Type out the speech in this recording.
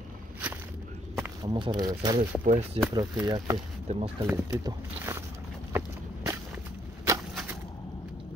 Vamos a regresar después, yo creo que ya que esté más calientito.